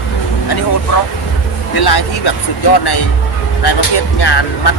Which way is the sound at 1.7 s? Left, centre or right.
Left.